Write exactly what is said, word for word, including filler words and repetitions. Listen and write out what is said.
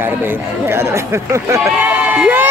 Gotta be. Gotta be. Yeah!